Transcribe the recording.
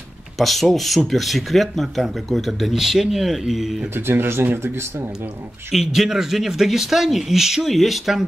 Посол суперсекретно, там какое-то донесение. И... Это день рождения в Дагестане, да? И день рождения в Дагестане, еще есть там.